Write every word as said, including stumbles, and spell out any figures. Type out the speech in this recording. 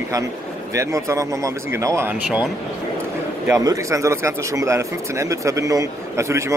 Kann, werden wir uns dann auch noch mal ein bisschen genauer anschauen. Ja, möglich sein soll das Ganze schon mit einer fünfzehn Mbit Verbindung, natürlich immer.